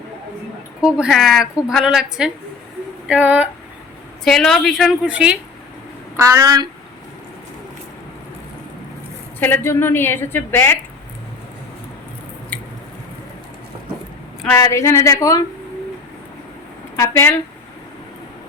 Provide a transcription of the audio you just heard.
খুব, হ্যাঁ, খুব ভালো লাগছে। তো ছেলেও ভীষণ খুশি, কারণ ছেলের জন্য নিয়ে এসেছে ব্যাট। আর এখানে দেখো আপেল।